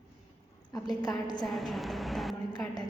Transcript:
आपले काठ जाड राहतात, त्यामुळे काठाची.